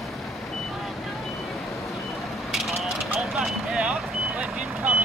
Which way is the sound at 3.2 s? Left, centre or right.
Centre.